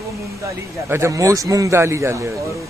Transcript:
वो मूंग दाल ही जाती है। अच्छा, मोश मूंग दाल ही डाली जाती है। और।